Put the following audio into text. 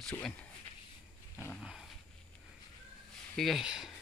Masuk kan. Okay guys.